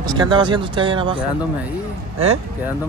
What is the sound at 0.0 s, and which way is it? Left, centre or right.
Speech, centre.